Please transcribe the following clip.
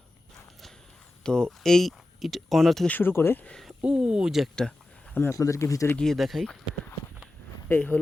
তো এই কর্নার থেকে শুরু করে ও যে একটা, আমি আপনাদেরকে ভিতরে গিয়ে দেখাই। এই হলো।